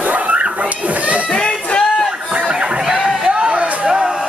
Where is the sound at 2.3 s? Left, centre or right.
Right.